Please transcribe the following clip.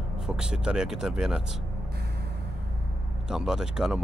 Foxy tady, jak je ten věnec. Tam byla teďka.